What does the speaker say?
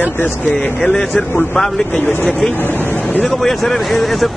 Que él es el culpable que yo esté aquí. Y digo, voy a ser es el